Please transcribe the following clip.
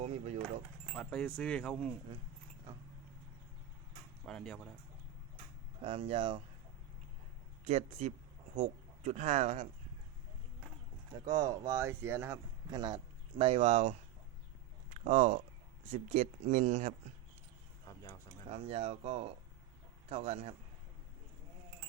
บ่มีประโยชน์หรอก วัดไปซื้อให้เขาหู เอา วัดอันเดียวพอแล้ว ความยาว 76.5 นะครับ แล้วก็วาล์วไอเสียนะครับ ขนาดใบวาล์วก็ 17 มิลครับ ความยาวสำคัญ ความยาวก็เท่ากันครับ